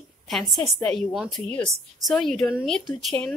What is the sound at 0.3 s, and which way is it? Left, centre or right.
Speech, centre.